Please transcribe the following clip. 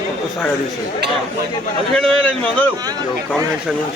15,500. 15,500.